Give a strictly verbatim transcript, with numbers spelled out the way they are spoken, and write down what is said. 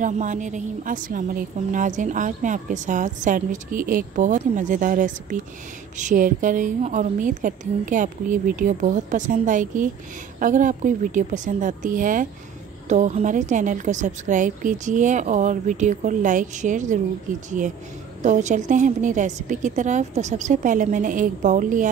रहमान रहीम। अस्सलाम वालेकुम नाज़रीन, आज मैं आपके साथ सैंडविच की एक बहुत ही मज़ेदार रेसिपी शेयर कर रही हूँ और उम्मीद करती हूँ कि आपको ये वीडियो बहुत पसंद आएगी। अगर आपको ये वीडियो पसंद आती है तो हमारे चैनल को सब्सक्राइब कीजिए और वीडियो को लाइक शेयर ज़रूर कीजिए। तो चलते हैं अपनी रेसिपी की तरफ। तो सबसे पहले मैंने एक बाउल लिया।